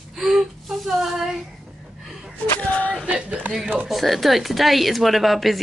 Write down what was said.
Bye-bye. Bye-bye. So today is one of our busy.